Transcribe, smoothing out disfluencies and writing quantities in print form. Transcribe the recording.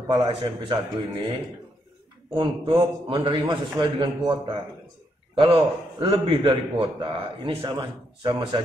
Kepala SMP 1 ini untuk menerima sesuai dengan kuota. Kalau lebih dari kuota, ini sama saja.